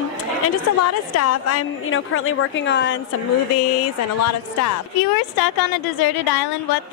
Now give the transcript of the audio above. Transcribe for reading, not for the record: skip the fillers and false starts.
And just a lot of stuff. I'm, currently working on some movies and a lot of stuff. If you were stuck on a deserted island, what